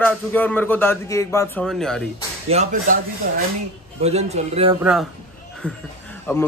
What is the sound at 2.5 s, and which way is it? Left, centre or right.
Speech, centre.